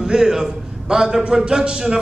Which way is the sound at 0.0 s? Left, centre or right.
Centre.